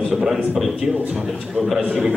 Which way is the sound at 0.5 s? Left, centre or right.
Centre.